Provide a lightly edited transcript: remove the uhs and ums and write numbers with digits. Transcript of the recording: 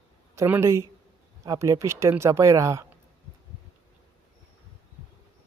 तर मंडळी, आपल्या पिस्टनचा पायरा हा.